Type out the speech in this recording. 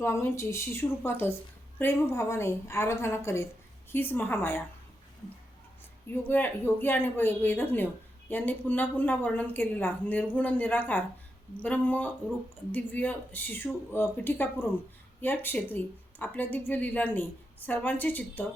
स्वामींची शिशुरूपातच प्रेमभावाने आराधना करीत. हीच महामाया. योगी आणि वेदज्ञ यांनी पुन्हा पुन्हा वर्णन केलेला निर्गुण निराकार ब्रह्मरूप दिव्य शिशु पीठिकापुरम या क्षेत्री आपल्या दिव्य लीलांनी सर्वांचे चित्त.